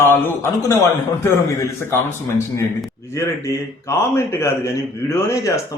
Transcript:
చాలు అనుకునే వాళ్ళు ఏమంటారో మీకు తెలిస్తే కామెంట్స్ మెన్షన్ చేయండి. విజయరెడ్డి కామెంట్ కాదు కానీ వీడియోనే చేస్తాం.